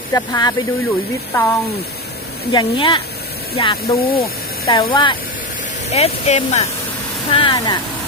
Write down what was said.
จะพาไปดูหลุยส์วิตตอง อย่างเงี้ยอยากดู แต่ว่า SM อ่ะค่าน่ะ